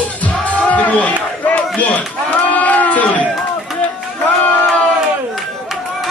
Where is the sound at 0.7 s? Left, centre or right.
Left.